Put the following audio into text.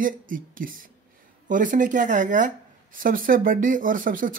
21। और इसने क्या कहा गया, सबसे बड़ी और सबसे।